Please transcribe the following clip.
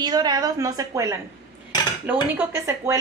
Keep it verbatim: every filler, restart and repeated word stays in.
Y dorados no se cuelan. Lo único que se cuela